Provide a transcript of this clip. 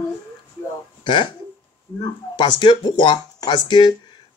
Hein? Non. Parce que, pourquoi? Parce que